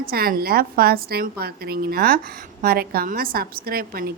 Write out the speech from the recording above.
சேனலை first time பார்க்குறீங்கன்னா மறக்காமல் சப்ஸ்கிரைப் பண்ணி.